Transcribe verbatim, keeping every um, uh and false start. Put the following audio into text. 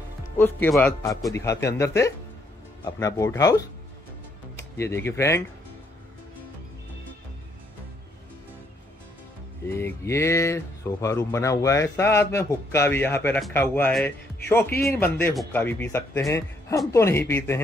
उसके बाद आपको दिखाते हैं अंदर से अपना बोट हाउस। ये देखिए फ्रेंड, एक ये सोफा रूम बना हुआ है, साथ में हुक्का भी यहाँ पे रखा हुआ है। शौकीन बंदे हुक्का भी पी सकते हैं, हम तो नहीं पीते हैं।